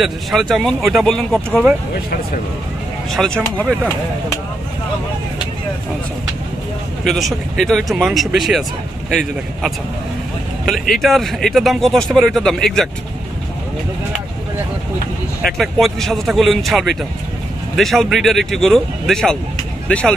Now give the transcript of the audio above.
4.5 মণ। ওইটা বললেন কত হবে? 6.5 মণ। 6.5 মণ হবে এটা? আচ্ছা প্রিয় দর্শক, এটার একটু মাংস বেশি আছে, এই যে দেখেন। আচ্ছা তাহলে এটার দাম কত আসতে পারে? ওইটার দাম এক্সাক্ট 1,35,000 টাকা হলে উনি ছাড়বে। এটা দেশাল ব্রিডের একটি গরু, দেশাল। দেশাল।